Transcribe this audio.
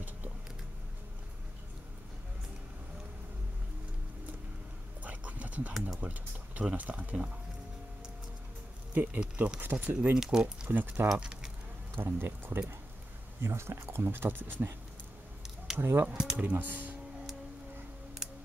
ちょっと。これ組み立てるの大変だ、これちょっと。取れました、アンテナ。で、2つ上にこう、コネクターがあるんで、これ、見えますかね。この2つですね。これは取ります。